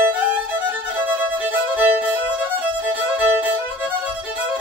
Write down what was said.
(no speech)